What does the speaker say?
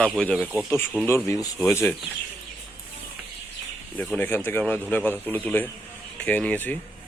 হয়ে যাবে। কত সুন্দর বিনস হয়েছে দেখুন। এখান থেকে আমরা ধনে পাতা তুলে তুলে খেয়ে নিয়েছি।